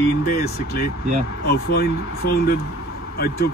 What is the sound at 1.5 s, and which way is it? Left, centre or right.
Speech, left.